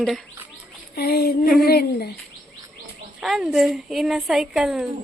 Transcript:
ಅಂದ್ ಇನ್ನ ಸೈಕಲ್.